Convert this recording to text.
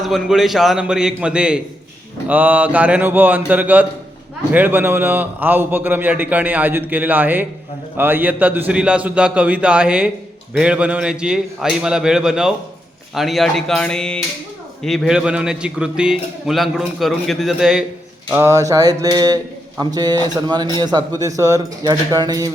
आज वनगुळे शाळा नंबर 1मध्ये कार्यानुभव अंतर्गत भेळ बनवणं हा उपक्रम या ठिकाणी आयोजित केलेला आहे. इयत्ता दुसरीला सुद्धा कविता आहे भेळ बनवण्याची, आई मला भेळ बनव. आणि या ठिकाणी ही भेळ बनवण्याची कृती मुलांकडून करून घेतली जाते. शाळेतले आमचे सन्माननीय सातपुते सर या ठिकाणी.